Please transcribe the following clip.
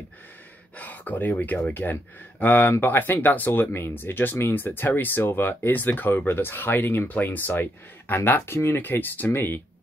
Oh God, here we go again. But I think that's all it means. It just means that Terry Silver is the Cobra that's hiding in plain sight, and that communicates to me